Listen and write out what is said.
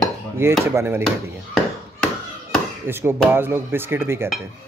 ये चबाने वाली हड्डी है, इसको बाज़ लोग बिस्किट भी कहते हैं।